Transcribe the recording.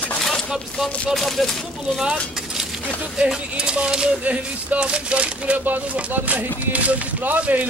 Bütün kabristanlıklardan meskun bulunan bütün ehli imanın, ehli İslam'ın, garip gurebanın ruhlarına hediye eyle, ikram eyle.